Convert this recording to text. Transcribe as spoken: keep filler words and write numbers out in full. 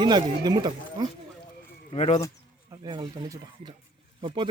నాకు ఇది ముట్టకు. నువ్వు పోదాం. అదే వెళ్తాను చూడ ఇట్లా. పోతే.